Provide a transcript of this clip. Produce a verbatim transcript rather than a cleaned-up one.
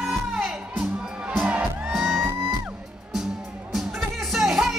Let me hear you say, hey.